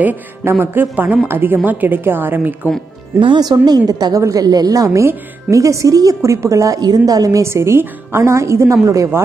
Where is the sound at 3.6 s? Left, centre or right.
Right.